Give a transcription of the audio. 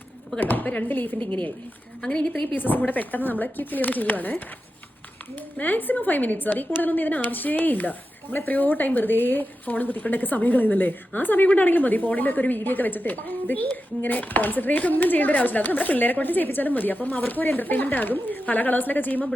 അപ്പോൾ കണ്ടോ, ഇപ്പോൾ രണ്ട് ലീഫിന്റെ ഇങ്ങനെയായി. അങ്ങനെ ഇനി ത്രീ പീസസും കൂടെ പെട്ടെന്ന് നമ്മൾ ക്വിക്ലി ഒന്ന് ചെയ്യുവാണ്. മാക്സിമം 5 മിനിറ്റ്സ്, അതിൽ കൂടുതലൊന്നും ഇതിന് ആവശ്യമേ ഇല്ല. നമ്മൾ എത്രയോ ടൈം വെറുതെ ഫോണും കുത്തിക്കൊണ്ടൊക്കെ സമയം കളയുന്നല്ലേ? ആ സമയം കൊണ്ടാണെങ്കിലും മതി. ഫോണിലൊക്കെ ഒരു വീഡിയോ ഒക്കെ വെച്ചിട്ട് ഇത് ഇങ്ങനെ കോൺസെൻട്രേറ്റ് ഒന്നും ചെയ്യേണ്ട ഒരു ആവശ്യമില്ല. അത് നമ്മുടെ പിള്ളേരെ കൊണ്ട് ചെയ്യിപ്പിച്ചാലും മതി. അപ്പം അവർക്കും ഒരു എന്റർടൈൻമെന്റ് ആകും. പല കളേഴ്സിലൊക്കെ ചെയ്യുമ്പോൾ.